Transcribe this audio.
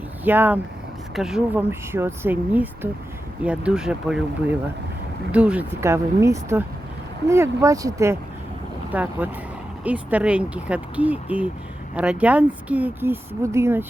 Я скажу вам, що це місто я дуже полюбила. Дуже цікаве місто. Ну, як бачите, так от і старенькі хатки, і радянські якісь будиночки.